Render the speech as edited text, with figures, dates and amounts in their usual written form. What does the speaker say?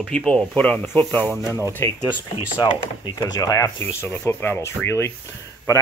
People will put on the foot pedal and then they'll take this piece out because you'll have to so the foot pedal's freely. But